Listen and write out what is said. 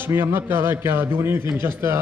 Me, I'm not doing anything, just.